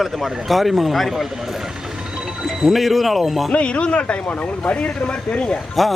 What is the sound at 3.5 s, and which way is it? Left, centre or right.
Speech, left.